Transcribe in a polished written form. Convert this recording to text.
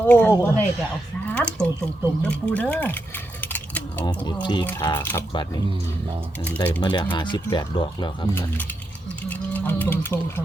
คันบ่ได้ก็เอาสามตัวตรงๆเด้อปู่เด้อ เอา FC ทาครับบัดนี้ เนาะ ได้มาแล้ว58 ดอกแล้วครับบัดนี้ เอาตรงๆ